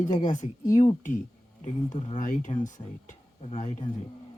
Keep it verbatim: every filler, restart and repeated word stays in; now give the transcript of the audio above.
এই জায়গায় আছে ইউটি, এটা কিন্তু right hand side, right hand side.